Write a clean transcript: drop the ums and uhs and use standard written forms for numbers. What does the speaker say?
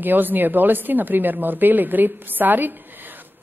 Najkontagioznijoj bolesti, na primjer morbili, grip, sari.